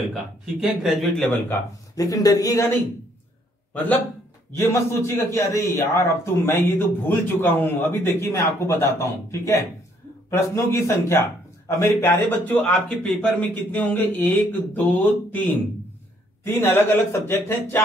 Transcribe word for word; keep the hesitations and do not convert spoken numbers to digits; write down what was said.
का, ठीक है, ग्रेजुएट लेवल का। लेकिन डरिएगा नहीं, मतलब ये मत सोचिएगा कि अरे यार अब तो मैं ये तो भूल चुका हूं। अभी देखिए मैं आपको बताता हूं, ठीक है। प्रश्नों की संख्या, अब मेरे प्यारे बच्चों आपके पेपर में कितने होंगे, एक दो तीन, तीन अलग अलग सब्जेक्ट हैं, चार।